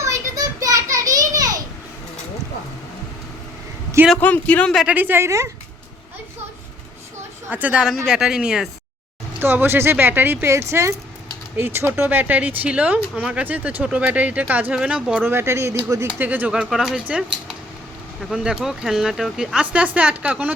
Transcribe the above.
ওইটা তো ব্যাটারি নেই। কিরকম কিরম ব্যাটারি চাই রে? আচ্ছা দাঁড়া, আমি ব্যাটারি নিয়ে আসি। তো অবশেষে ব্যাটারি পেয়েছে। এই ছোট ব্যাটারি ছিল আমার কাছে, তো ছোট ব্যাটারিটা কাজ হবে না, বড় ব্যাটারি এদিক ওদিক থেকে জোগাড় করা হয়েছে। এখন দেখো খেলনাটাও কি আস্তে আস্তে আটকা কোনো।